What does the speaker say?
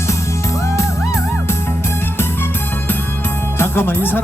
잠깐만, 이 사람.